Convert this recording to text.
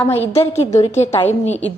తమ ఇద్దరికి దొరికే టైంని.